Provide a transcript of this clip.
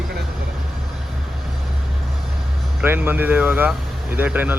Train ಬಂದಿದೆ ಇವಾಗ. ಇದೇ ಟ್ರೈನಲ್ಲಿ.